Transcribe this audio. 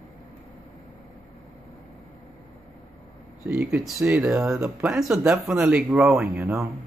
So you could see the plants are definitely growing, you know.